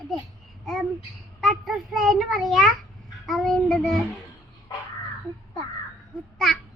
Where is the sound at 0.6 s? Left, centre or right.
Centre.